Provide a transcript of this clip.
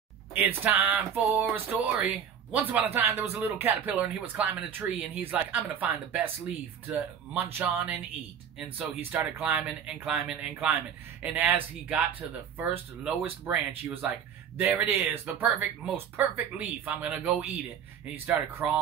It's time for a story. Once upon a time, there was a little caterpillar, and he was climbing a tree, and he's like, I'm going to find the best leaf to munch on and eat. And so he started climbing and climbing and climbing. And as he got to the first lowest branch, he was like, there it is, the perfect, most perfect leaf. I'm going to go eat it. And he started crawling.